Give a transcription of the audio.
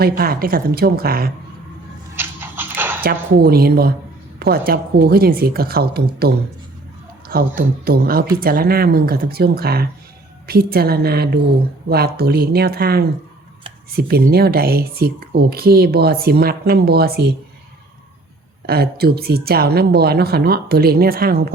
อยพลาดเด้อค่ะท่านผู้ชมค่ะ จับคู่นี่เห็นบ่ พ่อจับคู่คือจั่งซี้ก็เข้าตรงๆ เข้าตรงๆ เอาพิจารณาเบิ่งค่ะท่านผู้ชมค่ะ พิจารณาดูว่าตัวเลขแนวทางสิเป็นแนวใด สิโอเคบ่ สิมักนำบ่ สิจูบสิจ้าวนำบ่เนาะค่ะเนาะ ตัวเลขแนวทางของ